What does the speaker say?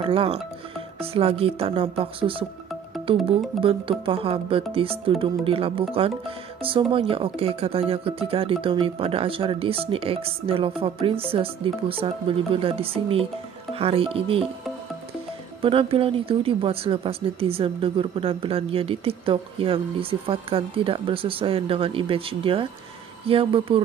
Lah. Selagi tak nampak susuk tubuh, bentuk paha, betis, tudung dilabuhkan, semuanya okey, katanya ketika ditemui pada acara Disney X Neelofa Princess di pusat beli-belah di sini hari ini. Penampilan itu dibuat selepas netizen menegur penampilannya di TikTok yang disifatkan tidak bersesuaian dengan imejnya yang.